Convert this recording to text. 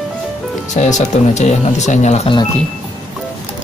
Saya shutdown aja ya, nanti saya nyalakan lagi.